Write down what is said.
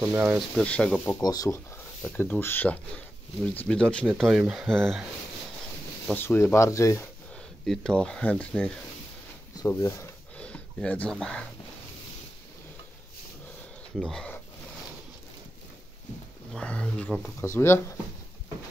To miałem z pierwszego pokosu, takie dłuższe. Więc widocznie to im pasuje bardziej i to chętniej sobie jedzą. No. Już wam pokazuję.